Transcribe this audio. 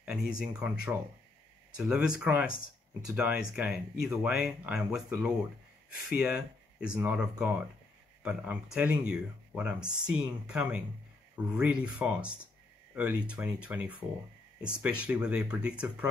and He's in control. To live is Christ and to die is gain. Either way, I am with the Lord. Fear is not of God. But I'm telling you what I'm seeing coming really fast, early 2024, especially with their predictive